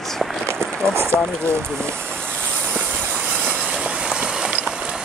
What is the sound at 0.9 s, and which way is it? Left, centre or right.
Speech, right.